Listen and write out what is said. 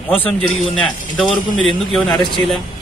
మోసం జరిగి ఉన్నా ఇంతవరకు మీరు ఎందుకు ఎవరిని అరెస్ట్ చేయలే?